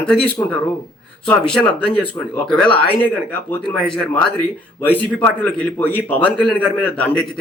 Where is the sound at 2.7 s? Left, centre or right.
Left.